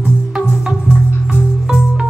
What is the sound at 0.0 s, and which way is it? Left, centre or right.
Music, centre.